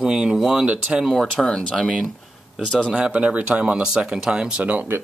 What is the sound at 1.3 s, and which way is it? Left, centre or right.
Speech, centre.